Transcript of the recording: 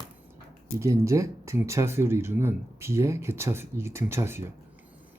이게 이제 등차수를 이루는 B의 개차수, 이게 등차수요.